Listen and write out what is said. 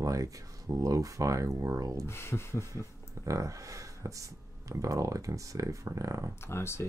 Like lo-fi world. That's about all I can say for now. I see.